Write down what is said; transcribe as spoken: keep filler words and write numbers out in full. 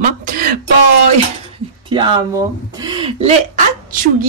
Poi mettiamo le acciughine.